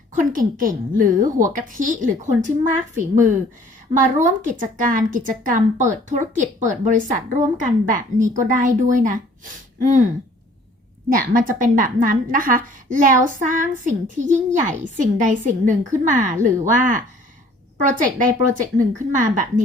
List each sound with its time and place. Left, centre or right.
0.1 s a woman's voice: right
4.4 s a woman's voice: right
11.1 s a woman's voice: right